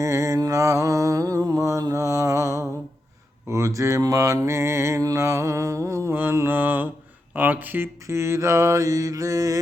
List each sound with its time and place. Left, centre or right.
0.0 s mantra: right
6.1 s mantra: right
8.0 s mantra: right